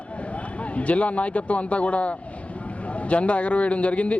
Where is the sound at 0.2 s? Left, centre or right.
Left.